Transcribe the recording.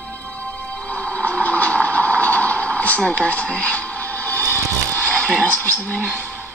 It's my birthday. Can I ask for something?